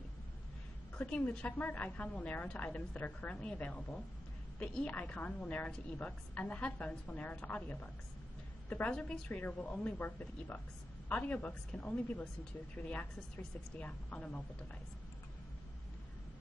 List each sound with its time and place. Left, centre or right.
0.9 s a woman's voice: centre
11.1 s a woman's voice: centre